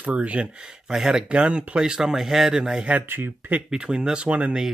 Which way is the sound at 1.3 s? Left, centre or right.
Right.